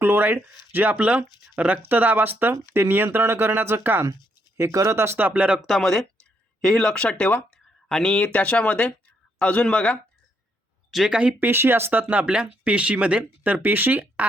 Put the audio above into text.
Chloride जे आपलं रक्तदाब असतं ते नियंत्रण करण्याचं काम हे करत असतं आपल्या रक्तामध्ये, हेही लक्षात ठेवा. आणि त्याच्यामध्ये अजून बघा, जे काही पेशी असतात ना आपल्या पेशीमध्ये, तर पेशी.